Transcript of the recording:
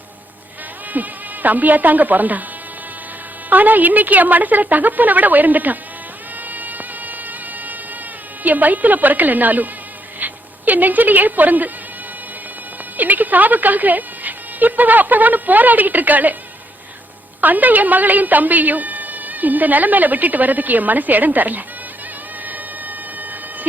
தம்பியா தாங்க பிறந்தான். ஆனா இன்னைக்கு என் மனசுல தகப்பனை விட உயர்ந்துட்டான். என் வயித்துல பிறக்கலனாலும் என் நெஞ்சிலேயே பிறந்து இன்னைக்கு சாவுக்காக இப்பவோ அப்பவோன்னு போராடிக்கிட்டு இருக்காளே, அந்த என் மகளையும் தம்பியையும் இந்த நிலைமையில விட்டுட்டு வர்றதுக்கு என் மனசு இடம் தரல.